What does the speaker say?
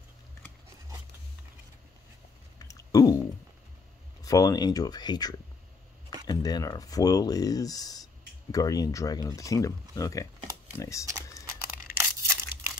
Ooh, Fallen Angel of Hatred. And then our foil is Guardian Dragon of the Kingdom. Okay, nice.